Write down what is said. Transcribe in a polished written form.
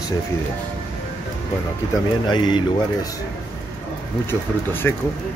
De fideos. Bueno, aquí también hay lugares, muchos frutos secos.